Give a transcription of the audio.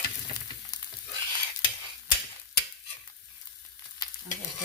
Okay.